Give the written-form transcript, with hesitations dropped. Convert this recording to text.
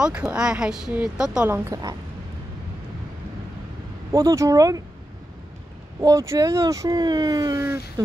可爱还是豆豆龙可爱？我的主人，我觉得是。